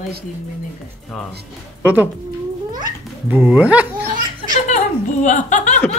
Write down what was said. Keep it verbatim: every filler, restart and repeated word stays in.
इसलिए मैंने कहा। हाँ तो, तो बुआ बुआ।